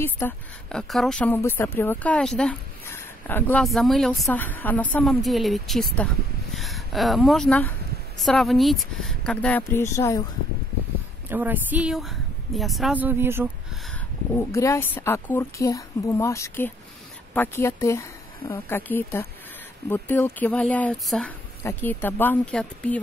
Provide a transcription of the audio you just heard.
Чисто, к хорошему быстро привыкаешь, да? Глаз замылился, а на самом деле ведь чисто. Можно сравнить, когда я приезжаю в Россию, я сразу вижу грязь, окурки, бумажки, пакеты, какие-то бутылки валяются, какие-то банки от пива.